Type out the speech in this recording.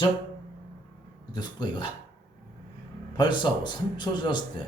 그때 속도가 이거다. 발사 후 3초 지났을 때.